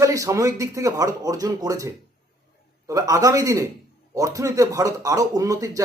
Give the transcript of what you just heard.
সাময়িক দিক থেকে ভারত অর্জন করেছে, তবে আগামী দিনে অর্থনীতিতে ভারত আরও উন্নতির।